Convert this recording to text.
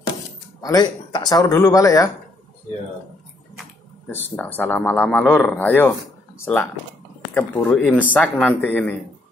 Balik, tak sahur dulu balik ya. Iya. Yes, nggak usah lama-lama lur. Ayo, selak keburu imsak nanti ini.